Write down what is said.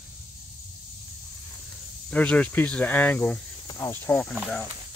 There's those pieces of angle I was talking about.